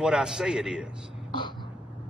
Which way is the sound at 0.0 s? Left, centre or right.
Centre.